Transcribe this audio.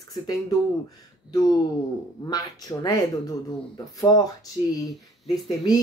Que se tem do macho, né? Do forte, destemido.